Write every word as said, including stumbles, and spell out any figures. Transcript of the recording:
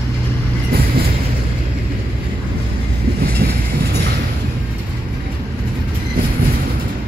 (no speech)